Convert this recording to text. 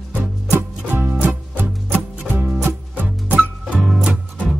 (no speech)